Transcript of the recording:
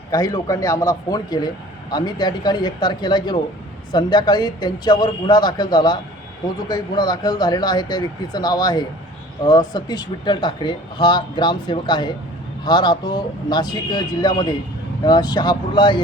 काही लोकांनी आम्हाला फोन केले. आम्ही त्या ठिकाणी 1 तारखेला गेलो. संध्याकाळी त्यांच्यावर गुन्हा दाखल झाला. तो जो काही गुन्हा दाखल झालेला आहे त्या व्यक्तीचं नाव आहे सतीश विठ्ठल ठाकरे. हा ग्रामसेवक आहे. हा राहतो नाशिक जिल्ह्यामध्ये शहापूरला.